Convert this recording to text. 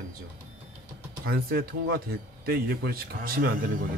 아니죠. 관세 통과될 때 200불씩 겹치면 안 되는 거기.